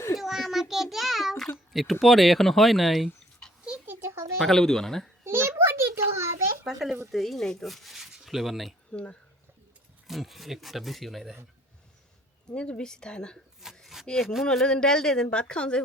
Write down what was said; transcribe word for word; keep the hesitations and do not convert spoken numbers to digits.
তো আমাকে দাও। একটু পরে, এখনো হয় নাই। কি দিতে হবে? পাকা লেবু দিবা না? না। লেবু দিতে হবে। পাকা লেবু তো ই নাই তো। ফ্লেভার নাই। না। হুম, একটা বেশিও নাই দেখেন। এ তো বেশি থাকে না। এ মনে হলো ডাল দিয়ে দেন, ভাত খাওয়া যায়।